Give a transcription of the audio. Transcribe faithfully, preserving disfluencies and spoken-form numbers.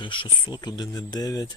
три тисячі шістсот, один і дев'ять.